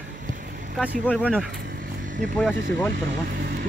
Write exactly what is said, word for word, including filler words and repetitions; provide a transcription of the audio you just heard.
Casi gol, bueno. Ni podía hacer ese gol, pero bueno.